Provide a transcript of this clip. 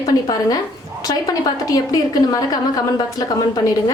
பண்ணி பாருங்கள். ட்ரை பண்ணி பார்த்துட்டு எப்படி இருக்குன்னு மறக்காமல் கமெண்ட் பாக்ஸில் கமெண்ட் பண்ணிவிடுங்க.